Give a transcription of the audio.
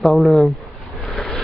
Вставляем.